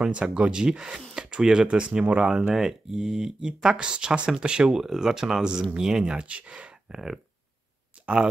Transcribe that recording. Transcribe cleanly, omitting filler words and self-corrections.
Końca godzi, czuje, że to jest niemoralne i tak z czasem to się zaczyna zmieniać. A